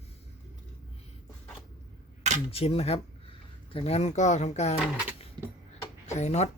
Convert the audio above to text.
หนึ่งชิ้นนะครับ จากนั้นก็ทำการ ไขน็อต